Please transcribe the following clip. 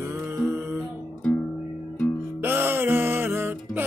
Da, da, da.